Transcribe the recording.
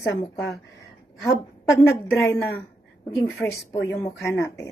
Sa mukha. Pag nag-dry na, maging fresh po yung mukha natin.